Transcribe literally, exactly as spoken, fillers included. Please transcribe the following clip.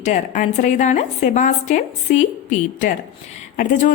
Answer ഏതാണ്? Sebastian C Peter. അടുത്ത ചോദ്യം.